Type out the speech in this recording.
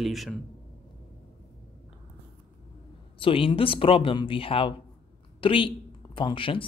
Solution. So in this problem we have three functions.